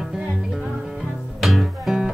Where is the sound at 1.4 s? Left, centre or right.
Centre.